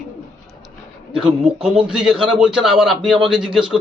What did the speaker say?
দেখুন, মুখ্যমন্ত্রী যেখানে বলছেন, আবার আপনি আমাকে জিজ্ঞেস করছেন।